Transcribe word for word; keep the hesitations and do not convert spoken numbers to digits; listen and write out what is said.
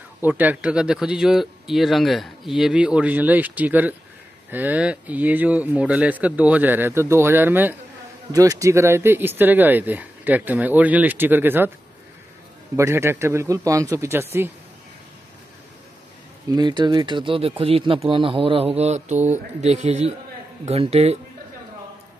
और ट्रैक्टर का देखो जी जो ये रंग है ये भी ओरिजिनल है, स्टिकर है। ये जो मॉडल है इसका दो हज़ार है, तो दो हज़ार में जो स्टिकर आए थे इस तरह के आए थे ट्रैक्टर में, ओरिजिनल स्टिकर के साथ। बढ़िया ट्रैक्टर बिल्कुल, पाँच सौ पिचासी। मीटर वीटर तो देखो जी इतना पुराना हो रहा होगा तो देखिए जी घंटे।